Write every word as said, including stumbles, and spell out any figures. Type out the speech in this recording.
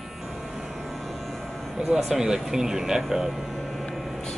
When was the last time you like cleaned your neck up?